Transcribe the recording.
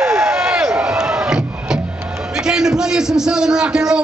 We came to play you some Southern rock and roll.